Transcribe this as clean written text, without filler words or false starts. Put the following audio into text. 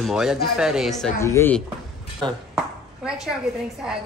Olha a diferença, diga aí. Como é que chama aquele trem que sai água?